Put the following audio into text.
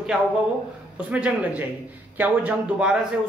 क्या होगा, वो उसमें जंग लग जाएगी। क्या वो जंग दोबारा से